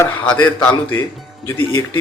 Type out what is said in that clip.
হাতের তালুতে যদি একটি